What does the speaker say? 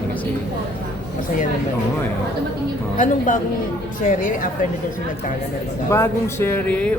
Kasi, Masaya naman. Oo eh. Oo. Anong bagong serye after nito Sinagtala na Bagong serye?